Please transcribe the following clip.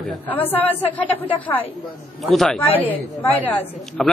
আমার সবাই সে খাটা খুটা খায়। কোথায়? বাইরে, বাইরে আছে। আপনার।